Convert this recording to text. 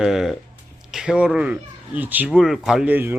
케어를 이 집을 관리해 주는.